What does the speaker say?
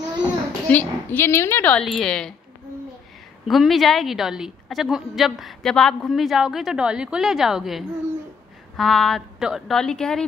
ये new new Dolly है, घूमी जाएगी डॉली। अच्छा, जब आप घूमी जाओगे तो डॉली को ले जाओगे? हाँ, तो डॉली कह रही।